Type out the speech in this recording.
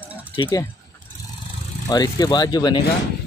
ठीक है। और इसके बाद जो बनेगा।